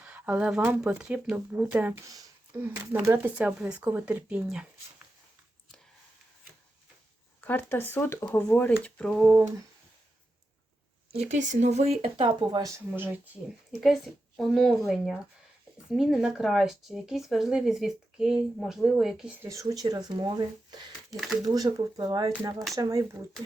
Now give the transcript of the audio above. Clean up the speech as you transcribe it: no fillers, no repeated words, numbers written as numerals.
Але вам потрібно буде набратися обов'язково терпіння. Карта Суд говорить про якийсь новий етап у вашому житті, якесь оновлення, зміни на краще, якісь важливі звістки, можливо, якісь рішучі розмови, які дуже повпливають на ваше майбутнє.